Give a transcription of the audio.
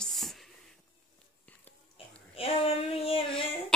Ja, mam jemy.